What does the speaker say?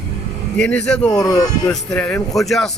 Denize doğru gösterelim. Koca.